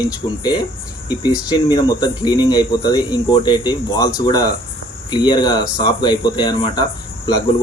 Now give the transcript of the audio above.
చేయించుకుంటే ఈ పిస్టిన్ మీద మొత్తం క్లీనింగ్ అయిపోతుంది. ఇంకోటి అయితే వాల్స్ కూడా క్లియర్గా సాఫ్గా అయిపోతాయి అనమాట. ప్లగ్గులు.